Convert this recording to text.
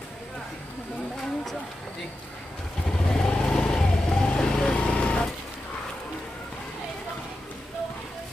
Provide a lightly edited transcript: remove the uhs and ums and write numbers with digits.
Maganda siya.